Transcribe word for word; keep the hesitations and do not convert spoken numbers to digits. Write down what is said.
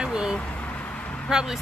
I will probably